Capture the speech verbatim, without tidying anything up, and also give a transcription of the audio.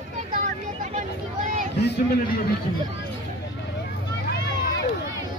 बीस मिनट ये बीच में।